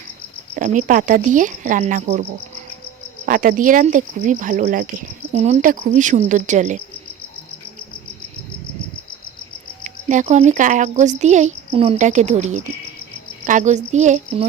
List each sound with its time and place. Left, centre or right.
0.5 s speech: right
3.2 s speech: right
9.8 s speech: right